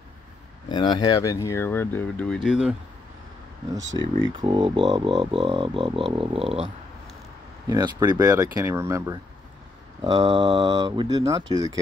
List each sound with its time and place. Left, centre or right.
0.7 s speech: centre
4.2 s speech: centre